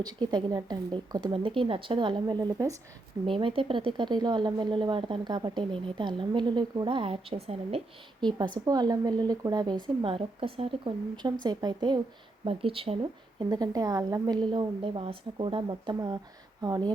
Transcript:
రుచికి తగినట్టండి. కొంతమందికి నచ్చదు అల్లం వెల్లుల్లి పేస్ట్. మేమైతే ప్రతి కర్రీలో అల్లం వెల్లుల్లి వాడతాను కాబట్టి నేనైతే అల్లం వెల్లుల్లి కూడా యాడ్ చేశానండి. ఈ పసుపు అల్లం వెల్లుల్లి కూడా వేసి మరొక్కసారి కొంచెం సేపు అయితే మగ్గించాను. ఎందుకంటే ఆ అల్లం వెల్లుల్లిలో ఉండే వాసన కూడా మొత్తం ఆ ఆనియన్.